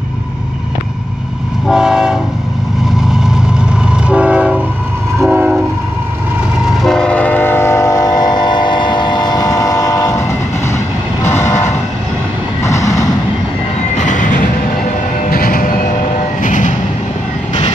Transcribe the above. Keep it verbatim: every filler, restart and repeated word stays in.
(no speech)